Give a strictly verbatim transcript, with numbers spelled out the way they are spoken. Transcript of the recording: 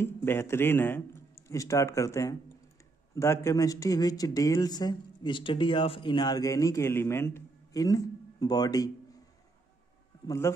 बेहतरीन है। स्टार्ट करते हैं। The chemistry which deals study of inorganic element in body, मतलब।